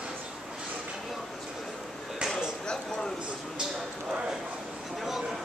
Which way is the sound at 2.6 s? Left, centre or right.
Centre.